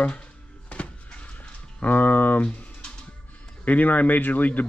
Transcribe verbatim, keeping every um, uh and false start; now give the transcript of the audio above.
Um, eighty-nine Major League.